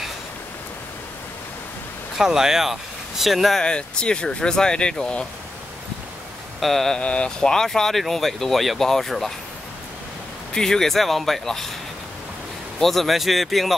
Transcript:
看来呀，现在即使是在这种华沙这种纬度啊，也不好使了，必须给再往北了。我准备去冰岛。